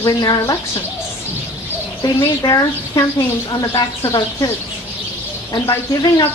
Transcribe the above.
Win their elections. They made their campaigns on the backs of our kids. And by giving up